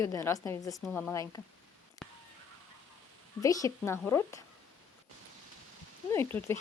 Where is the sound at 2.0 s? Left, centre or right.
Centre.